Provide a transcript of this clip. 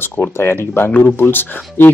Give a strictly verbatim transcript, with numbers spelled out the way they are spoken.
Score था, यानी कि बेंगलुरु बुल्स एक।